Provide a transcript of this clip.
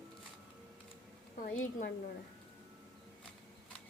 ಹಾಂ, ಈಗ ಮಾಡಿ ನೋಡ.